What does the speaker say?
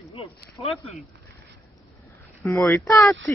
Look, pleasant. Mój tati.